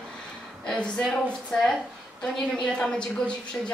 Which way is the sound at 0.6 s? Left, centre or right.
Centre.